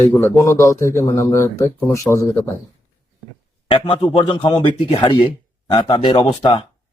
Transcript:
এইগুলো কোনো দল থেকে মানে আমরা কোনো সহযোগিতা পাই। একমাত্র উপার্জনক্ষম ব্যক্তিকে হারিয়ে তাদের অবস্থা।